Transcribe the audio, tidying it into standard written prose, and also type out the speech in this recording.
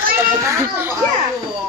Yeah.